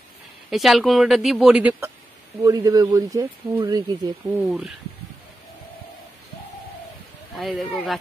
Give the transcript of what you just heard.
এই চাল কুমড়োটা দিয়ে বড়ি দেবে বলছে, পুর রেখেছে পুর। আর দেখো গাছ।